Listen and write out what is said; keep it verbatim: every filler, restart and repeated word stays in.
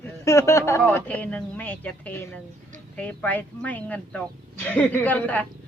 พ่อเทหนึ่งแม่จะเทหนึ่งเทไปทำไมเงินตกก็แต่